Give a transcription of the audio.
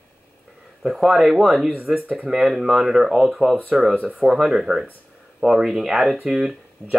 The Quad A1 uses this to command and monitor all 12 servos at 400 Hz, while reading attitude,